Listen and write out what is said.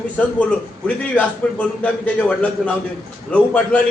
मी सहज बोललो, कुणीतरी व्यासपीठ बनवून द्या, मी त्याच्या वडिलांचं नाव देईन. लहू पाटलांनी.